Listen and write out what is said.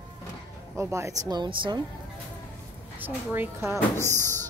All by its lonesome. Some gray cups.